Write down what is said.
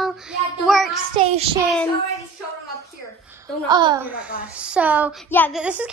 Workstation. I already showed them up here. So yeah, this is.